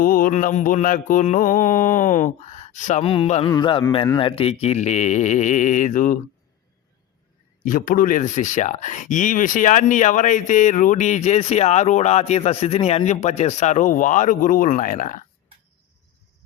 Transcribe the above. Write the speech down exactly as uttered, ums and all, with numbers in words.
పూర్ణంబునకును సంబంధమెన్నటికి లేదు, ఎప్పుడూ లేదు శిష్య. ఈ విషయాన్ని ఎవరైతే రూఢీ చేసి ఆరూఢాతీత స్థితిని అందింపచేస్తారో వారు గురువులు నాయన.